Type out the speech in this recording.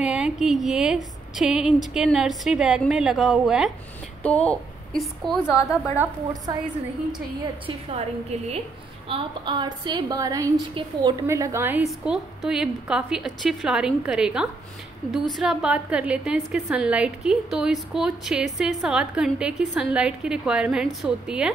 हैं कि ये 6 इंच के नर्सरी बैग में लगा हुआ है, तो इसको ज़्यादा बड़ा पोट साइज़ नहीं चाहिए अच्छी फ्लावरिंग के लिए। आप 8 से 12 इंच के पोट में लगाएं इसको, तो ये काफ़ी अच्छी फ्लावरिंग करेगा। दूसरा बात कर लेते हैं इसके सनलाइट की, तो इसको 6 से 7 घंटे की सनलाइट की रिक्वायरमेंट्स होती है।